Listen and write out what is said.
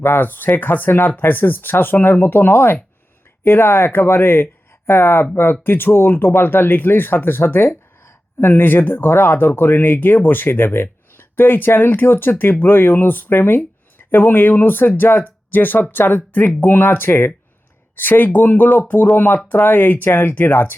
শেখ হাসিনার ফ্যাসিস্ট শাসনের মতো নয়, এরা একেবারে কিছু উল্টোপাল্টা লিখলেই সাথে সাথে নিজেদের ঘরে আদর করে নিয়ে গিয়ে বসিয়ে দেবে। তো এই চ্যানেলটি হচ্ছে তীব্র ইউনূস প্রেমী এবং ইউনূসের যেসব চারিত্রিক গুণ আছে সেই গুণগুলো পুরো মাত্রায় এই চ্যানেলটির আছে।